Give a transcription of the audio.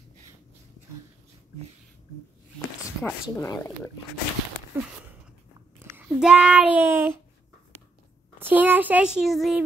It's scratching my leg. Daddy! Tina says she's leaving.